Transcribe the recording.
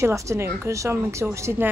Chill afternoon because I'm exhausted now.